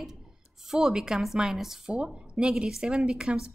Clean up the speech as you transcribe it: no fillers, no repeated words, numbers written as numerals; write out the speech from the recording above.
4 becomes minus 4, negative 7 becomes